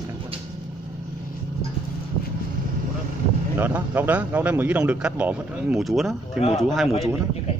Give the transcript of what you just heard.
Đó, đó, gốc đó, gốc đấy mà ít ông được cắt bỏ mất mủ chúa đó, thì mủ chúa, hai mủ chúa đó.